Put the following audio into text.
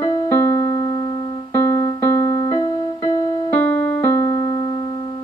(no speech)